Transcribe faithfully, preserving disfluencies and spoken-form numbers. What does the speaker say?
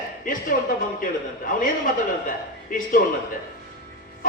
ಎಷ್ಟು ಅಂತ ಬಂದು ಕೇಳಿದಂತೆ. ಅವನೇನು ಮಾತಾಡಂತೆ, ಇಷ್ಟು ಅನ್ನಂತೆ.